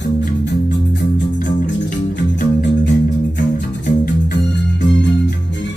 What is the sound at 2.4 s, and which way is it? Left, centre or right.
Music, left.